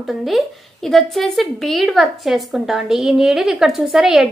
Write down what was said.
ఉంటుంది. ఇది వచ్చేసి బీడ్ వర్క్ చేసుకుంటామండి. ఈ నీడిల్ ఇక్కడ చూసారా.